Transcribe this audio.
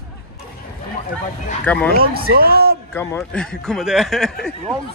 Come on. Come on. Come on.